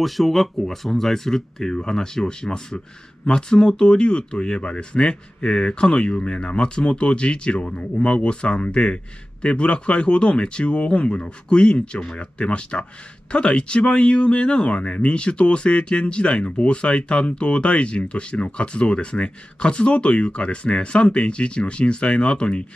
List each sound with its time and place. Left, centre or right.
0.0 s speech: centre; by 22.6 s left